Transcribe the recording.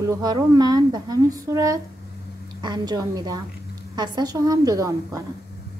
هلوها رو من به همین صورت انجام می‌دم. هستش رو هم جدا می‌کنم.